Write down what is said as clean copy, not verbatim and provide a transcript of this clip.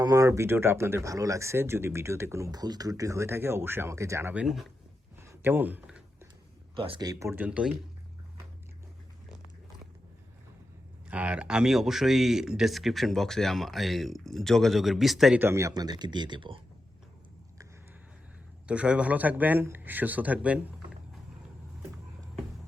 আমার ভিডিওটা আপনাদের ভালো লাগছে। যদি ভিডিওতে কোনো ভুল ত্রুটি হয়ে থাকে অবশ্যই আমাকে জানাবেন, কেমন? তো আজকে এই পর্যন্তই। আর আমি অবশ্যই ডেসক্রিপশন বক্সে আমার যোগাযোগের বিস্তারিত আমি আপনাদেরকে দিয়ে দেব। তো সবাই ভালো থাকবেন, সুস্থ থাকবেন।